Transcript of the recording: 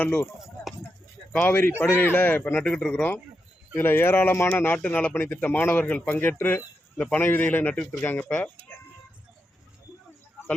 நல்லூர் காவிரி படுகையில் இப்போ நட்டுக்கிட்டு இருக்கிறோம். இதில் ஏராளமான நாட்டு நலப்பணி திட்ட மாணவர்கள் பங்கேற்று இந்த பனை விதைகளை நட்டுக்கிட்டு இருக்காங்க. இப்போ.